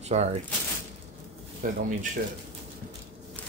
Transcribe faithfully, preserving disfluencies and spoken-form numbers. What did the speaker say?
Sorry. That don't mean shit.